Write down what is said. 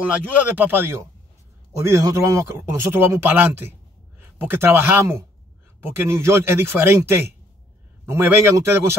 Con la ayuda de Papá Dios, olvídense, nosotros vamos para adelante. Porque trabajamos. Porque New York es diferente. No me vengan ustedes con esa.